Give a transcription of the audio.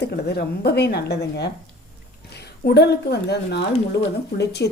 எடுத்துக்கிறது ரொம்பவே நல்லதுங்க. உடலுக்கு வந்து அந்த நாள் முழுவதும் குளிர்ச்சி.